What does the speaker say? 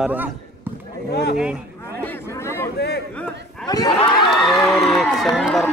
रहे हैं और ये एक शानदार।